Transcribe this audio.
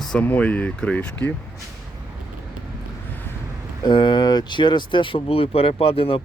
Самої кришки. Через те, що були перепади.